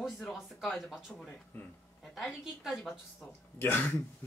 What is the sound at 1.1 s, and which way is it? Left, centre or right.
Speech, centre.